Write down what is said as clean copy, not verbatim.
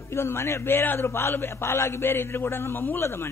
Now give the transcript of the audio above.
ಈಗ ಒಂದು ಮನೆ ಬೇರೆ ಆದ್ರೂ ಪಾಲಾಗಿ ಬೇರೆ ಇದ್ರೆ ಕೂಡ ನಮ್ಮ ಮೂಲದ ಮನೆ.